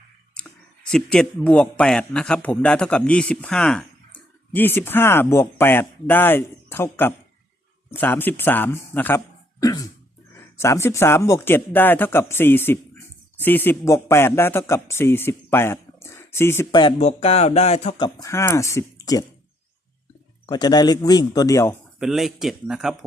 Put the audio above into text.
17 บวก 8 นะครับผมได้เท่ากับ 25 25 บวก 8 ได้เท่ากับ 33 นะครับ 33 บวก 7 ได้เท่ากับ 40 40 บวก 8 ได้เท่ากับ 48 48 บวก 9 ได้เท่ากับ 57 ก็จะได้เลขวิ่งตัวเดียวเป็นเลข 7 นะครับ